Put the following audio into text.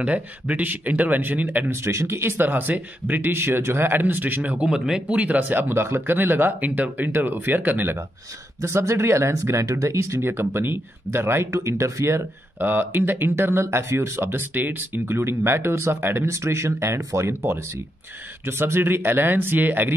है British intervention in administration की। इस तरह से ब्रिटिश जो है एडमिनिस्ट्रेशन में, हुकूमत में पूरी तरह से अब मुदाखलत करने लगा, इंटरफेयर करने लगा। The Subsidiary Alliance granted the East India Company the right to interfere in the internal affairs of the states, including matters of administration and foreign policy. जो सब्सिडरी अलायंस ये।